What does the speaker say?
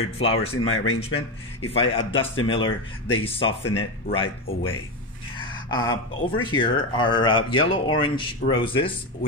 Flowers in my arrangement. If I add Dusty Miller, they soften it right away. Over here are yellow-orange roses.